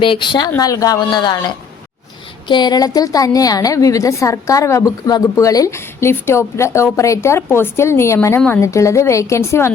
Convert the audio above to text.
അപേക്ഷ നൽകാവുന്നതാണ്. കേരളത്തിൽ തന്നെയാണ് വിവിധ സർക്കാർ വകുപ്പുകളിൽ ലിഫ്റ്റ് ഓപ്പറേറ്റർ പോസ്റ്റിൽ നിയമനം വന്നിട്ടുള്ളത്. വേക്കൻസി.